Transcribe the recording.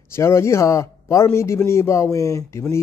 ဆရာတော်ကြီးဟာ ပါရမီဒီပနီပါဝင် ဒီပနီ။